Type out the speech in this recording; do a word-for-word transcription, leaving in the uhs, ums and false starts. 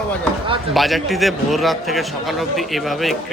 বাজারটিতে ভোর রাত থেকে সকাল অবধি এভাবেই।